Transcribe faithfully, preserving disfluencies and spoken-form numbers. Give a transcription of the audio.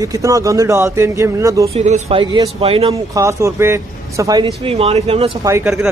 ये कितना गंद डालते हैं इनकी। हमने ना दोस्तों देखो सफाई की है, सफाई ना हम खास तौर पे सफाई निस्फी ईमान, इसलिए हम ना सफाई करके।